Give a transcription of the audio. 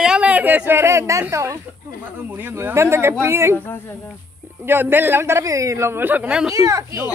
Ya me desesperé tanto. Tanto que piden. Yo, denle la vuelta rápido y lo comemos.